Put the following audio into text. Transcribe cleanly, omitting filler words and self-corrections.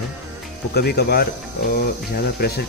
वो कभी कभार ज़्यादा प्रेशर।